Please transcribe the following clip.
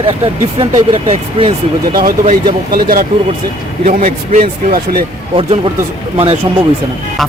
একটা ডিফারেন্ট টাইপের একটা এক্সপিরিয়েন্স হইব, যেটা হয়তো বা এই যাবৎকালে যারা ট্যুর করছে এরকম এক্সপিরিয়েন্স কেউ আসলে অর্জন করতে মানে সম্ভব হয়েছে না।